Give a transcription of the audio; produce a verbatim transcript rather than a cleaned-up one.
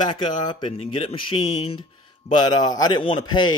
Back up and, and get it machined. But uh, I didn't want to pay.